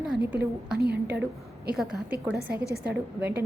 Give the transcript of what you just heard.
అని పిలువు అని అంటాడు. ఇక కార్తీక్ కూడా సైగ చేస్తాడు. వెంటనే.